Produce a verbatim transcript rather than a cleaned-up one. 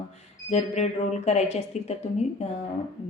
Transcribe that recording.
जर bread roll करायचे असतील तर तुम्ही.